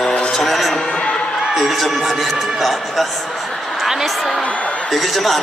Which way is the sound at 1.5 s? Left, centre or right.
Centre.